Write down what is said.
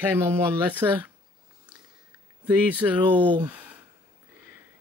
Came on one letter. These are all